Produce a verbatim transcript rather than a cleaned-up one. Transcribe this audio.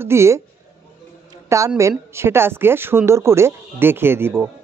দিয়ে টানবেন সেটা আজকে সুন্দর করে দেখিয়ে দিব।